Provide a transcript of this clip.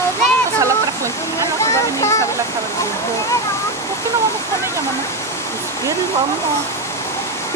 Vamos a la otra fuente. Ah, no, que va a venir Isabela Cavalier. ¿Por qué no vamos con ella, mamá? Si quieres, vamos.